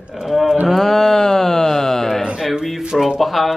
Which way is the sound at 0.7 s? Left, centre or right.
Centre.